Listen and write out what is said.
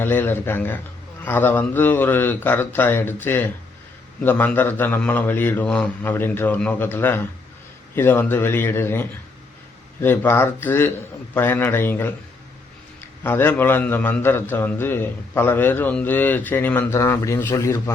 நிலையில் இருக்காங்க. அதை வந்து ஒரு கருத்தாக எடுத்து இந்த மந்திரத்தை நம்மளும் வெளியிடுவோம் அப்படின்ற ஒரு நோக்கத்தில் இதை வந்து வெளியிடுறேன். இதை பார்த்து பயனடையுங்கள். அதே போல் இந்த மந்திரத்தை வந்து பல பேர் வந்து சேனி மந்திரம் அப்படின்னு சொல்லியிருப்பாங்க.